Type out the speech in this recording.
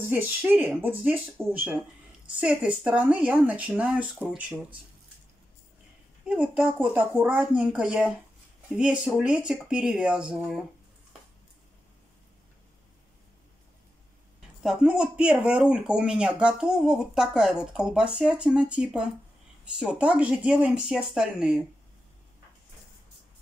Здесь шире, вот здесь уже. С этой стороны я начинаю скручивать. И вот так вот аккуратненько я весь рулетик перевязываю. Так, ну вот первая рулька у меня готова. Вот такая вот колбасятина типа. Все, также делаем все остальные.